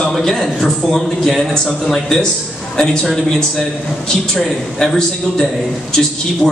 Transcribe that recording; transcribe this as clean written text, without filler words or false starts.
Him again, performed again at something like this, and he turned to me and said, keep training every single day, just keep working.